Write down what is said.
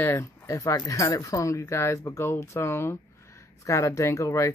Yeah, if I got it wrong, you guys, but Goldtone. It's got a dangle right